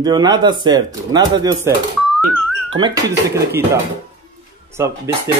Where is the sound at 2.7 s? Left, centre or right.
Centre.